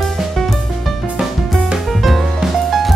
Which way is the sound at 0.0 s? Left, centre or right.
Centre.